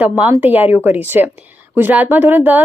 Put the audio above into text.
તમામ તૈયારીઓ કરી છે. ગુજરાતમાં ધોરણ 10.